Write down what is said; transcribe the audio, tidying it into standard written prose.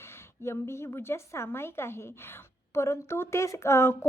MB ही भुजा सामायिक आहे, परंतु ते.